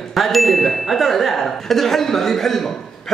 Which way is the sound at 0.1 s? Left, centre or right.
Centre.